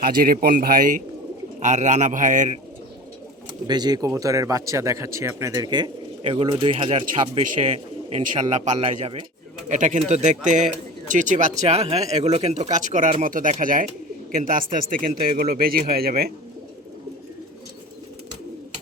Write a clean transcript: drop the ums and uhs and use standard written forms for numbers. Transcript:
হাজি রিপন ভাই আর রানা ভাইয়ের বেজি কবুতরের বাচ্চা দেখাচ্ছি আপনাদেরকে। এগুলো 2026-এ ইনশাল্লাহ পাল্লায় যাবে। এটা কিন্তু দেখতে চিচি বাচ্চা, হ্যাঁ, এগুলো কিন্তু কাজ করার মতো দেখা যায়, কিন্তু আস্তে আস্তে কিন্তু এগুলো বেজি হয়ে যাবে।